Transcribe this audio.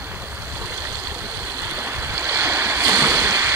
(no speech)